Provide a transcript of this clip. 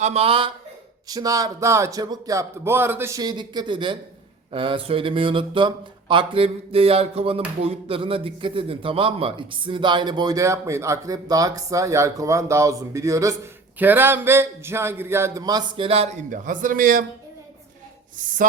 Ama Çınar daha çabuk yaptı. Bu arada şeye dikkat edin. Söylemeyi unuttum. Akreple yelkovanın boyutlarına dikkat edin, tamam mı? İkisini de aynı boyda yapmayın. Akrep daha kısa, yelkovan daha uzun biliyoruz. Kerem ve Cihangir geldi. Maskeler indi. Hazır mıyım? Evet.